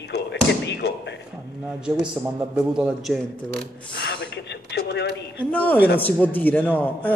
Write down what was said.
E che dico? Mannaggia, questo manda bevuto la gente poi. Ah, perché si poteva dire? No, che non si può dire, no.